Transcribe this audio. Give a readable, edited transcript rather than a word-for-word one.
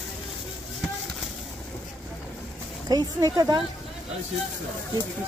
Kayısı ne kadar? 70.